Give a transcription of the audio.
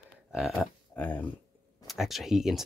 extra heat into